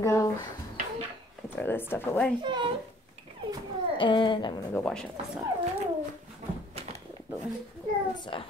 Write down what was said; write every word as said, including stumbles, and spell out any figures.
Go throw this stuff away. And I'm gonna go wash out the stuff. Boom. So.